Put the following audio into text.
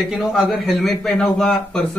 लेकिन वो अगर हेलमेट पहना हुआ पर्सन।